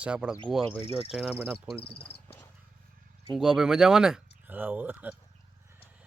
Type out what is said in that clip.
છે આપણા ગોવાભાઈ, જો ચણા બેણા ફોલી દીધા. હું ગોવાભાઈ, મજામાં ને? હા હો.